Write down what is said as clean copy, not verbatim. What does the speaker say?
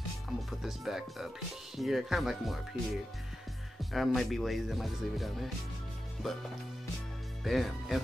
I'm gonna put this back up here, kind of like more up here. I might be lazy, I might just leave it down there. But bam. And